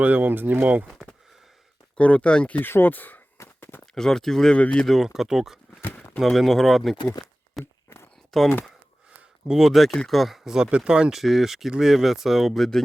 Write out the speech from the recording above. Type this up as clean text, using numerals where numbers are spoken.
Я вам знімав коротенький шот, жартівливе відео, каток на винограднику. Там було декілька запитань, чи шкідливе це обледеніння.